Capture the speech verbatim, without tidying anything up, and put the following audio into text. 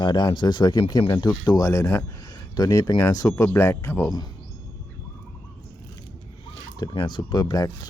ด้านสวยๆเข้มๆกันทุกตัวเลยนะฮะ ตัวนี้เป็นงาน super black ครับผม จะเป็นงาน super black.